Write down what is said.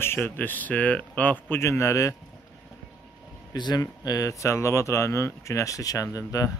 Gördük. Rauf, bu günləri bizim Cəlilabad rayonunun Günəşli kəndində.